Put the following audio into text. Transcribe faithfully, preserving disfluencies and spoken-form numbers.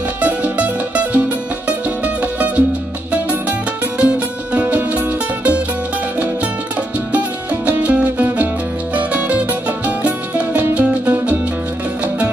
(no speech)